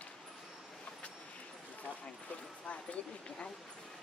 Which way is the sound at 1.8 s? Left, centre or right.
Left.